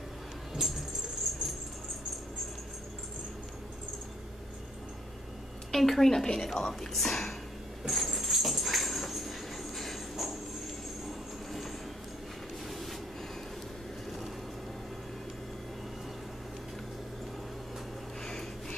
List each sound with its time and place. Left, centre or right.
0.6 s keys jangling: centre
1.3 s dog: centre
5.7 s a woman's voice: centre
7.8 s dog: centre
12.6 s train: centre
18.2 s a sound: centre